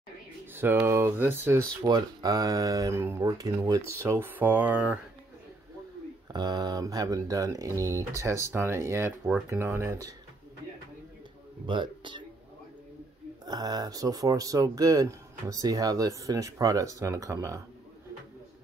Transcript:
So this is what I'm working with so far. Haven't done any tests on it yet, working on it. But so far so good. Let's see how the finished product's gonna come out.